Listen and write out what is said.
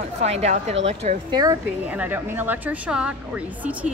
Find out that electrotherapy, and I don't mean electroshock or ECT